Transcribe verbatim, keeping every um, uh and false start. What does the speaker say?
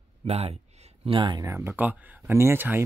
ได้ ง่ายนะครับ แล้วก็อันนี้ใช้